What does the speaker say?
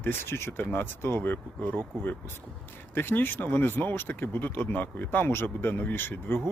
2014 року випуску. Технічно вони знову ж таки будуть однакові. Там уже буде новіший двигун.